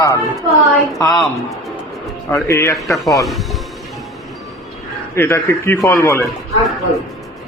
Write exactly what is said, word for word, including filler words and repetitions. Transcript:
আম। আর এই একটা ফল, এটাকে কি ফল বলে?